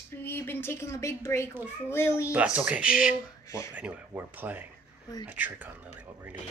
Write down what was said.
We've been taking a big break with Lily. But that's okay. Shh. Well, anyway, we're playing a trick on Lily. What we're gonna do